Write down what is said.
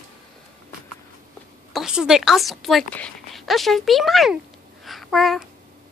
This is the awesome one. This should be mine. Well.